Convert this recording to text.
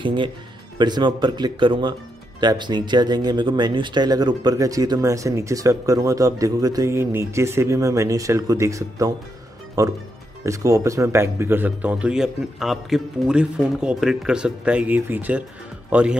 देखेंगे, फिर से मैं ऊपर क्लिक करूँगा तो ऐप्स नीचे आ जाएंगे। मेरे को मेन्यू स्टाइल अगर ऊपर का चाहिए तो मैं ऐसे नीचे स्वैप करूँगा तो आप देखोगे तो ये नीचे से भी मैं मेन्यू स्टाइल को देख सकता हूँ और इसको वापस मैं बैक भी कर सकता हूँ। तो ये अपने आपके पूरे फ़ोन को ऑपरेट कर सकता है ये फीचर। और यहाँ।